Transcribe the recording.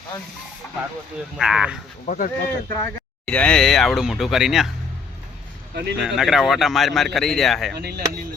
એ આવડું મોટું કરીને નકરા ઓટા માર માર કરી રહ્યા છે.